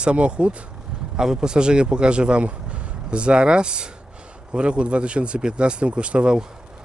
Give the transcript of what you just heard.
Samochód, a wyposażenie pokażę Wam zaraz. W roku 2015 kosztował